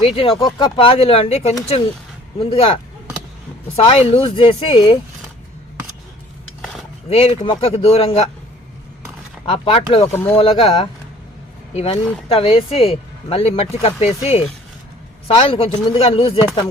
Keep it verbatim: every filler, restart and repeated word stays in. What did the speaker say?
వీటిని ఒక్కొక్క పాదిలో అండి కొంచెం ముందుగా సాయిల్ లూజ్ చేసి వేరుకి మొక్కకు దూరంగా ఆ పాట్లో ఒక మూలగా ఇవంతా వేసి మళ్ళీ మట్టి కప్పేసి సాయిల్ కొంచెం ముందుగా లూజ్ చేస్తాం.